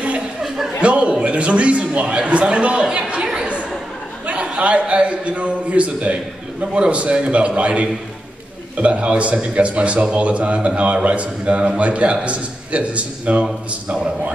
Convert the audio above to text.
No, and there's a reason why, because I don't know. Yeah, curious. You know, here's the thing. Remember what I was saying about writing? About how I second guess myself all the time and how I write something down? I'm like, yeah, this is, no, this is not what I want.